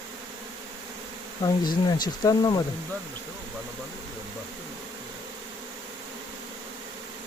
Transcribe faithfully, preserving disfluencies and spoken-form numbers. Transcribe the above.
Hangisinden çıktı anlamadım. Bundan Mustafa balabanı diyorum baktım.